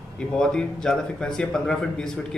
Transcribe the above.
ये बहुत ही ज़्यादा फ्रिक्वेंसी है, 15 फीट 20 फीट की।